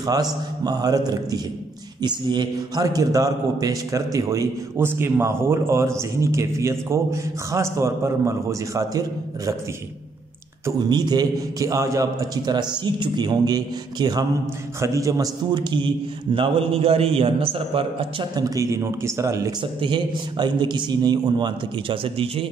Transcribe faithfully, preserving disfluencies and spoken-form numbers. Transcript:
ख़ास महारत रखती है, इसलिए हर किरदार को पेश करते हुए उसके माहौल और ज़हनी कैफियत को ख़ास तौर पर मलहूज़ खातिर रखती है। तो उम्मीद है कि आज आप अच्छी तरह सीख चुके होंगे कि हम खदीजा मस्तूर की नावल निगारी या नसर पर अच्छा तनकीदी नोट किस तरह लिख सकते हैं। आइंदा किसी नई उन्वान तक इजाज़त दीजिए।